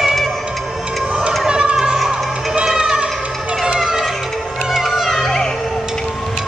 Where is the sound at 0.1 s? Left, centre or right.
Centre.